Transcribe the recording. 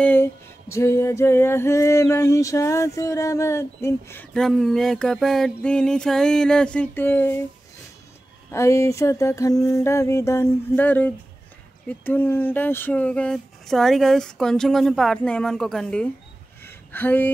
జయ జయ హే Mahishasuramardini రమ్యకపర్దిని శైలసుతే ఐసతఖండ విదండరు వితుండ sugar. Sorry guys, కొంచెం కొంచెం పాడుతున్నా, ఏమనుకోకండి. హై.